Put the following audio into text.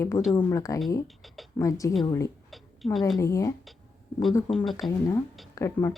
ಬೂದುಗುಂಬಳಕಾಯಿ ಮಜ್ಜಿಗೆ ಹುಳಿ. ಮೊದಲಿಗೆ ಬೂದುಗುಂಬಳಕಾಯಿನ ಕಟ್.